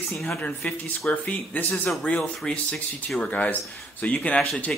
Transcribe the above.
1,650 square feet. This is a real 360 tour, guys. So you can actually take